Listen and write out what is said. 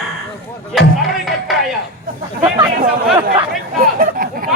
என் மகளை கேட்கிறாயா? மீண்டும் இந்த வார்த்தை உரைத்தால் உன்.